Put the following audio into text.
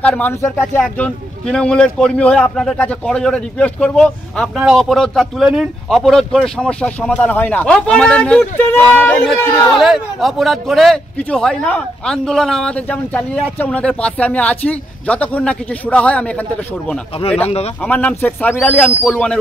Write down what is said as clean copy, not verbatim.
আর মানুষের কাছে একজন তৃণমূলের কর্মী হয়ে আপনাদের কাছে করজোড়ে রিকোয়েস্ট করব, আপনারা অবরোধটা তুলে নিন। অবরোধ করে সমস্যার সমাধান হয় না। আমাদের নেত্রী বলে অপরাধ করে কিছু হয় না। আন্দোলন আমাদের যেমন চালিয়ে যাচ্ছে, ওনাদের পাশে আমি আছি। যতক্ষণ না কিছু সুরা হয় আমি এখান থেকে সরবো না। আপনার নাম দাদা? আমার নাম শেখ সাবির আলী, আমি পলুয়ানের।